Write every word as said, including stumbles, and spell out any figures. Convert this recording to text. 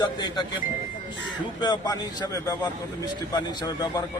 যাতে এটাকে সুপেয় পানি হিসাবে ব্যবহার করতে, মিষ্টি পানি হিসাবে ব্যবহার করতে।